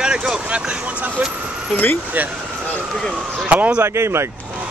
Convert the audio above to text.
Gotta go. Can I play you one time quick? For me? Yeah. How long was that game like?